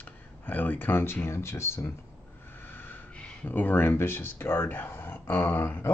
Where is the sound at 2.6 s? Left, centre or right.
Left.